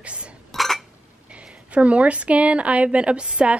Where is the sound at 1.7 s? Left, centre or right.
Right.